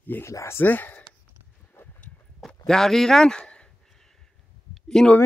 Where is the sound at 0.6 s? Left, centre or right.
Left.